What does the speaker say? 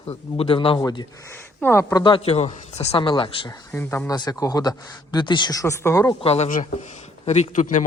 Буде в нагоді. Ну, а продати його це саме легше. Він там у нас якого года 2006 року, але вже рік тут немає.